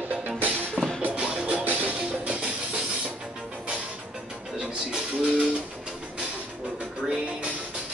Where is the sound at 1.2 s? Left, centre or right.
Right.